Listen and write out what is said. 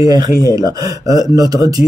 Est réel. Notre Dieu.